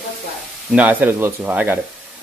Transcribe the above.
What's that? No, I said it was a little too hot. I got it.